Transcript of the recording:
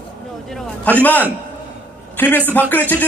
하지만 KBS 박근혜 체제.